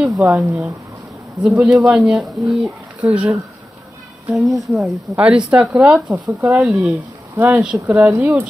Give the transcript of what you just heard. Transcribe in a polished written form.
Заболевания и как же? Я не знаю. Аристократов и королей. Раньше короли.